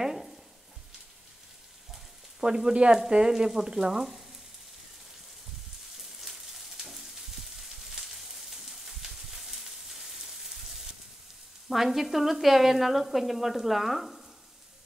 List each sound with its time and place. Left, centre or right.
0.0 s frying: centre
2.4 s frying: centre
5.9 s frying: centre
11.7 s speech: centre